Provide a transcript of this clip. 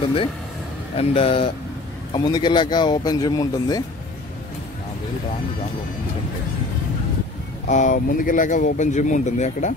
ఉంటుంది. And ముందుకెళ్ళాక open gym ఉంటుంది. ముందుకెళ్ళాక open gym ఉంటుంది అక్కడ.